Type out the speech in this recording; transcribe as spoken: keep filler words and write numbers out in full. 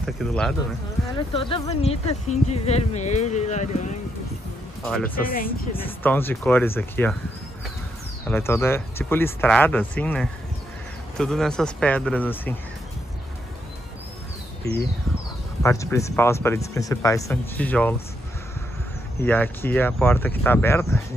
Aqui do lado, né? Ela é toda bonita, assim, de vermelho e laranja, assim. Olha essas, Diferente, né? Esses tons de cores aqui, ó. Ela é toda, tipo, listrada, assim, né? Tudo nessas pedras, assim. E a parte principal, as paredes principais são de tijolos. E aqui é a porta que tá aberta.